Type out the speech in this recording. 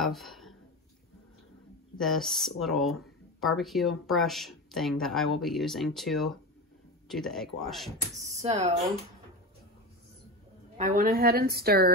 This little barbecue brush thing that I will be using to do the egg wash. So I went ahead and stirred.